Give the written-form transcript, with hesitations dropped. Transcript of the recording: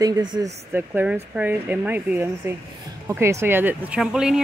Think this is the clearance price. It might be. Let me see. Okay, so yeah, the trampoline here.